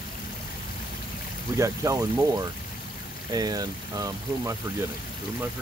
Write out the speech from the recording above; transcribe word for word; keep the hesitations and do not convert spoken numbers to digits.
We got Kellen Moore, and um, who am I forgetting? Who am I forgetting?